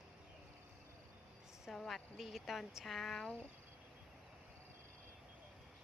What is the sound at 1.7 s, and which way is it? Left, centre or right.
Speech, centre.